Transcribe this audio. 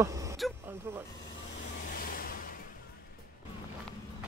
안 들어가.